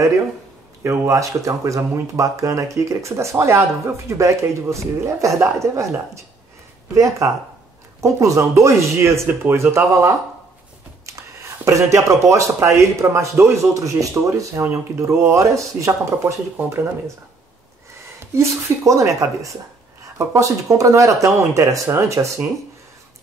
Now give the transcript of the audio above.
Eu acho que eu tenho uma coisa muito bacana aqui, queria que você desse uma olhada, ver o feedback aí de vocês. Ele: "É verdade, é verdade. Venha cá." Conclusão, 2 dias depois eu estava lá, apresentei a proposta para ele e para mais dois outros gestores, reunião que durou horas e já com a proposta de compra na mesa. Isso ficou na minha cabeça. A proposta de compra não era tão interessante assim.